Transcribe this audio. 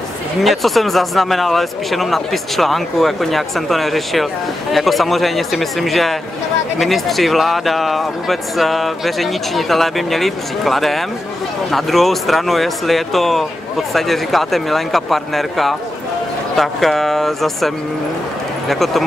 Něco jsem zaznamenal, ale spíš jenom nadpis článku, jako nějak jsem to neřešil. Jako samozřejmě si myslím, že ministři, vláda a vůbec veřejní činitelé by měli jít příkladem. Na druhou stranu, jestli je to v podstatě říkáte milenka, partnerka, tak zase jako tomu.